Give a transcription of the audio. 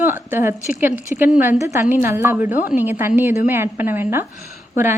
Chicken வந்து தண்ணி நல்லா விடும். நீங்கள் தண்ணி எதுவுமே ஆட் பண்ண வேண்டாம். ஒரு